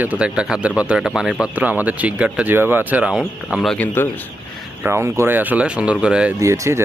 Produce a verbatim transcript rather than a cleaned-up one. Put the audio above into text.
অর্থাৎ একটা খাদ্যের পাত্র, একটা পানির পাত্র। আমাদের চিকগার্ডটা যেভাবে আছে রাউন্ড, আমরা কিন্তু রাউন্ড করে আসলে সুন্দর করে দিয়েছি।